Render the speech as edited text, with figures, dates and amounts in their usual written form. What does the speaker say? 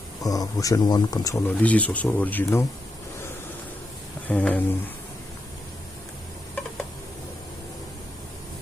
Version 1 controller. This is also original, and